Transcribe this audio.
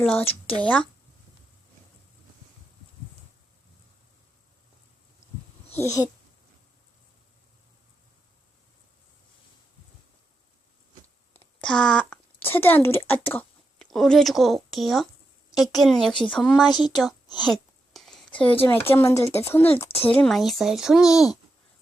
눌러줄게요. 히힛. 다 최대한 아 뜨거. 우려주고 올게요. 액괴는 역시 손맛이죠. 헷. 저 요즘 액괴 만들 때 손을 제일 많이 써요. 손이.